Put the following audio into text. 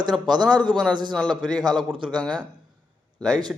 பார்த்தீங்கன்னா 16க்கு 16 சைஸ் நல்ல பெரிய ஹாலாக கொடுத்துருக்காங்க. லைட்.